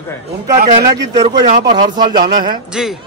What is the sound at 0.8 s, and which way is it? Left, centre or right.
A man's voice, centre.